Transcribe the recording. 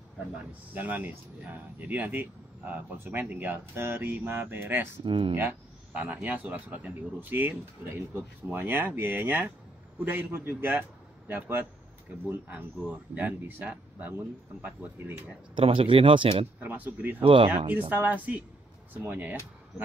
Dan manis. Dan manis. Nah, jadi nanti konsumen tinggal terima beres ya. Tanahnya, surat-suratnya diurusin, udah include semuanya, biayanya udah include juga, dapat kebun anggur dan bisa bangun tempat buat healing ya. Termasuk greenhouse-nya kan? Termasuk greenhouse-nya, instalasi semuanya ya.